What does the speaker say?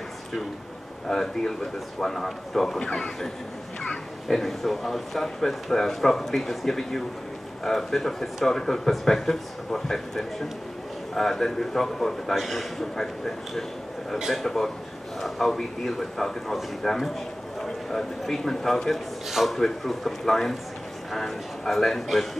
To deal with this 1 hour talk on hypertension. Anyway, so I'll start with probably just giving you a bit of historical perspectives about hypertension. Then we'll talk about the diagnosis of hypertension, a bit about how we deal with target organ damage, the treatment targets, how to improve compliance, and I'll end with